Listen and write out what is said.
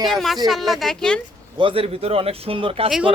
মাশাআল্লাহ দেখেন গজের ভিতরে অনেক সুন্দর কাজ করা।